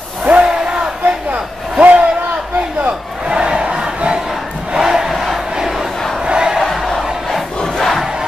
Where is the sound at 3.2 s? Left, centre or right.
Right.